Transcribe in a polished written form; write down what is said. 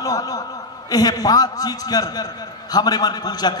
यह पांच चीज कर हमरे मन पूजा।